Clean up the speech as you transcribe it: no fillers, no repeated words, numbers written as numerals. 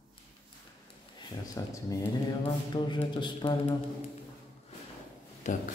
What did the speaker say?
Сейчас отмеряю вам тоже эту спальню. Так.